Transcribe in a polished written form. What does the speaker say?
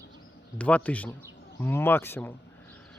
2 тижні максимум.